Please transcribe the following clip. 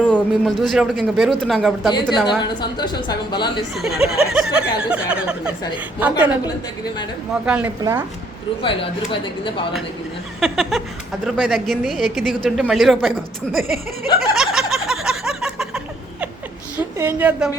మిమ్మల్ని చూసేటప్పటికి ఇంకా పెరుగుతున్నాం కాబట్టి తగ్గుతున్నావా? ఏం చేద్దాం మేడం, సంతోషం సగం బలాన్ని ఇస్తుంది madam. Extra calories add అవుతున్నాయి. సరే, మోకాళ్ళ నొప్పులు ఎంత తగ్గినాయి మేడం? మోకాళ్ళ నొప్పులా? రూపాయలు, అర్ధ రూపాయి తగ్గిందా, పావులా తగ్గిందా? అర్ధ రూపాయి తగ్గింది. ఎక్కి దిగుతుంటే మళ్ళీ రూపాయికి వస్తుంది. ఏం చేద్దాం?